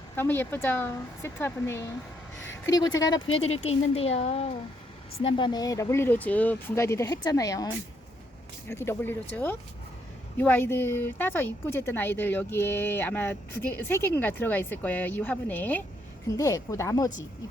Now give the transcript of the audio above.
너무 예쁘죠? 세트 화분에. 그리고 제가 하나 보여드릴 게 있는데요. 지난번에 러블리로즈 분갈이를 했잖아요. 여기 러블리로즈 이 아이들 따서 잎꽂이했던 아이들 여기에 아마 두 개, 세 개인가 들어가 있을 거예요. 이 화분에. 근데 그 나머지 이